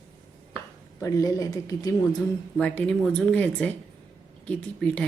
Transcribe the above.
पडलेलं आहे ते किती मोजून, वाटीने मोजून घ्यायचं आहे किती पीठ आहे.